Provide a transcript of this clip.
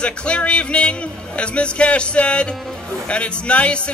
A clear evening, as Ms. Cash said, and it's nice.